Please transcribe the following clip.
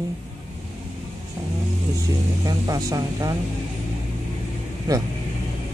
Di sini kan pasangkan. Loh.